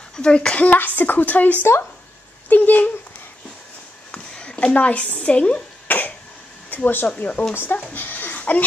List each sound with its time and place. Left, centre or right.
0.1 s speech: centre
0.7 s speech: left
4.1 s speech: centre
5.9 s cough: left
6.7 s speech: left
7.9 s a sound: left